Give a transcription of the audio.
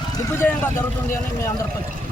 దిగ్విజయంగా జరుగుతుంది అని మీ అందరితో.